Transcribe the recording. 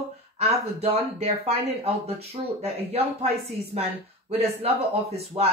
have done, they're finding out the truth that a young Pisces man with his lover of his wife.